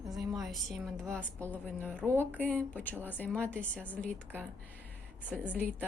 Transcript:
Займаюся їми 2,5 роки. Почала займатися з літа.